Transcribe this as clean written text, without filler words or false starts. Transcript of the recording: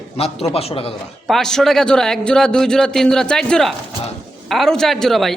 মাত্র 500 টাকা জোড়া। 500 টাকা জোড়া, এক জোড়া, দুই জোড়া, তিন জোড়া, চার জোড়া, হ্যাঁ। আরও চার জোড়া ভাই।